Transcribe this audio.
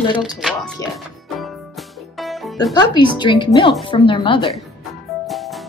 Little to walk yet. The puppies drink milk from their mother.